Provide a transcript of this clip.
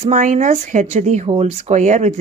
Minus h the whole square, which